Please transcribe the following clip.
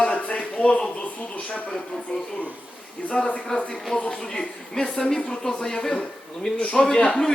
Цей позов до суду ще перед прокуратурою. І зараз якраз цей позов в суді. Ми самі про то заявили. Ну, він не Що ви суддя. дублюєте?